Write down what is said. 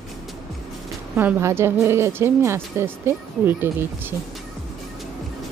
আমার ভাজা হয়ে গেছে, আমি আস্তে আস্তে উল্টে দিচ্ছি।